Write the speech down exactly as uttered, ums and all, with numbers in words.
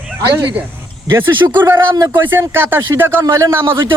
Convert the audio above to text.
আইছি। গেছে শুক্রবার আপনি কইছেন কাতার সিধা কর, নইলে নামাজ হইতো।